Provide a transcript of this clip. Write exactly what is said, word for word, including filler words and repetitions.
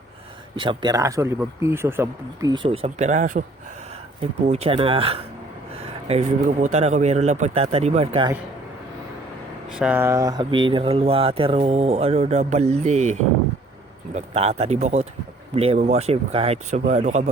Isang piraso, limang piso, sampung piso, isang piraso. Ay putya na. Ay sabi ko, puta na kung meron lang pagtataniman kahit sa mineral water o ano na balde. Nagtatanim ako. Problema mo kasi kahit sa ano ka.